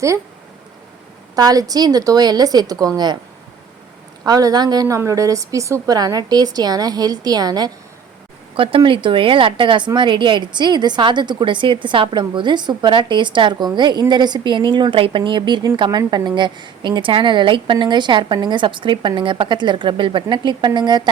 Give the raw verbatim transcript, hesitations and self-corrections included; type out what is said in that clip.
தாளித்து இந்த துவையலில் சேர்த்துக்கோங்க. அவ்வளோதாங்க, நம்மளோட ரெசிபி சூப்பரான டேஸ்டியான ஹெல்த்தியான கொத்தமல்லி துவையல் அட்டகாசமாக ரெடி ஆயிடுச்சு. இது சாதத்து கூட சேர்த்து சாப்பிடும்போது சூப்பராக டேஸ்ட்டாக இருக்குங்க. இந்த ரெசிபியை நீங்களும் ட்ரை பண்ணி எப்படி இருக்குன்னு கமெண்ட் பண்ணுங்கள். எங்கள் சேனலை லைக் பண்ணுங்கள், ஷேர் பண்ணுங்கள், சப்ஸ்கிரைப் பண்ணுங்கள். பக்கத்தில் இருக்கிற பெல் பட்டனை கிளிக் பண்ணுங்கள்.